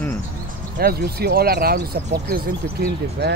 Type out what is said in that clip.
As you see all around, it's a boxes in between the